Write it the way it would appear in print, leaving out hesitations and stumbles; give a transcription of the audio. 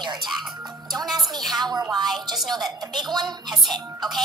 Attack. Don't ask me how or why, just know that the big one has hit, okay?